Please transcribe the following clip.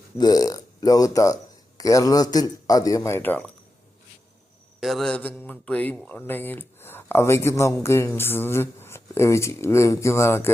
ഇത് ലോകത്ത് കേരളത്തിൽ ആദ്യമായിട്ടാണ്. വേറെ ഏതെങ്കിലും ക്ലെയിം ഉണ്ടെങ്കിൽ അവയ്ക്ക് നമുക്ക് ഇൻഷുറൻസ് ലഭിക്കുന്നതാണ്.